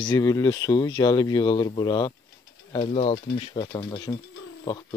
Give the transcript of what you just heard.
Zibilli su gəlib yığılır bura. 50-60 vətəndaşın bax.